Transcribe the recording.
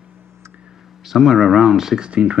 Somewhere around 1620.